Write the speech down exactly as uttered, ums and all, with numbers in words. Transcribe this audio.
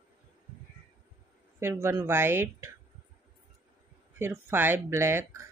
फिर one white, फिर five black.